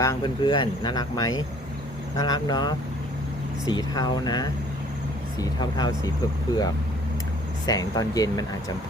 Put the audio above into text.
บ้างเพื่อนๆ น่ารักไหม น่ารักเนาะ สีเทานะ สีเทาๆ สีเผือกๆ แสงตอนเย็นมันอาจจะ